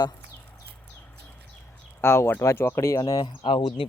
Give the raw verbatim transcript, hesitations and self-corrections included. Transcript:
આ વટવા ચોકડી અને આ હુદની.